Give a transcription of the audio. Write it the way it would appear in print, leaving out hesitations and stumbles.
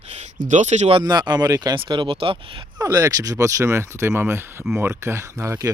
Dosyć ładna amerykańska robota, ale jak się przypatrzymy, tutaj mamy morkę na lakierze.